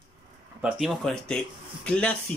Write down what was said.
Partimos con este clásico.